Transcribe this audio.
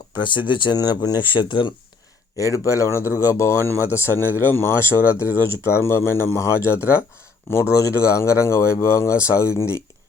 ప్రసిద్ధి చెందిన పుణ్యక్షేత్రం ఏడుపాయల వనదుర్గా భవానీ మాత సన్నిధిలో మహాశివరాత్రి రోజు ప్రారంభమైన మహాజాతర 3 రోజులుగా అంగరంగ వైభవంగా సాగింది.